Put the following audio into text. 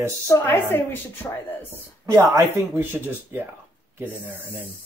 So I say we should try this. Yeah, I think we should just, get in there and then.